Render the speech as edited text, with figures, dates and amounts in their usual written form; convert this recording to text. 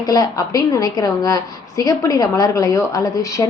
அப்படின்னு நினைக்கிறவங்க சிகப்பு நிற மலர்களையோ அல்லது.